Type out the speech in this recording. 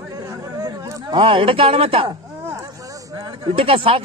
ಹಾ, ಇಡಕ ಅಣ್ಣ, ಮತ್ತ ಇಟಕ ಸಾಕು.